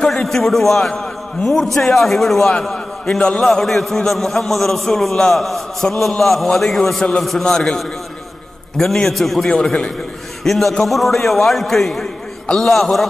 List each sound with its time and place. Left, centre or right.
0.0 s a man's voice: centre
3.4 s a man's voice: centre
7.0 s a man's voice: centre